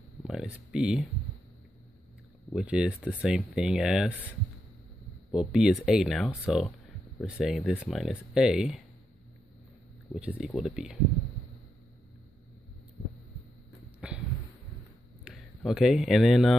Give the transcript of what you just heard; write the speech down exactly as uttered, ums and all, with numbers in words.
minus B, which is the same thing as, well, B is A now, so we're saying this minus A, which is equal to B. Okay, and then uh,